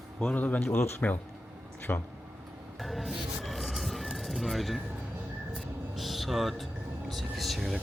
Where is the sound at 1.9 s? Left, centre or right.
Left.